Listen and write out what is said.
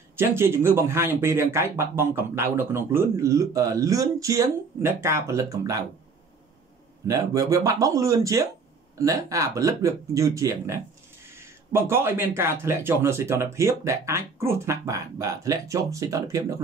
ចឹងជាជំងឺបង្ហាញអំពីរាងកាយបាត់បង់កម្ដៅនៅក្នុងខ្លួនលឿនជាងនៅការផលិតកម្ដៅណា វាបាត់បង់លឿនជាងណា អាផលិតវាយឺតជាងណា បង្កឲ្យមានការធ្លាក់ចុះនៅសីតុណ្ហភាពដែលអាចគ្រោះថ្នាក់បាន។ បាទ ធ្លាក់ចុះសីតុណ្ហភាពនៅ